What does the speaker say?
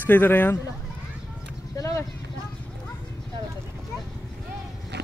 इधर रयान। चलो।